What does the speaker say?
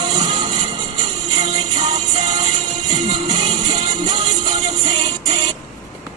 Helicopter.